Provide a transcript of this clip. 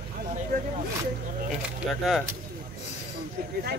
কাকা।